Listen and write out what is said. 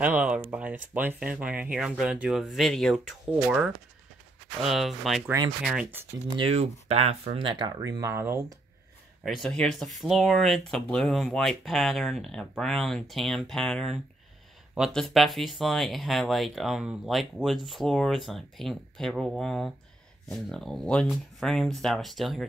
Hello everybody, it's Blaze Fansmire here. I'm going to do a video tour of my grandparents' new bathroom that got remodeled. Alright, so here's the floor. It's a blue and white pattern, a brown and tan pattern. What this bathroom is like, it had like light wood floors and a pink paper wall and wood frames that are still here.